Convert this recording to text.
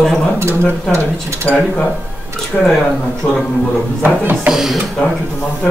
O zaman yanına bir tane bir çift terlik al. Çıkar ayağından çorabını morabını. Zaten ıslanıyor. Daha kötü mantar.